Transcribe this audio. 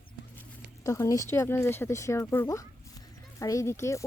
তখন নিশ্চয়ই আপনাদের সাথে শেয়ার করব। আর এইদিকে।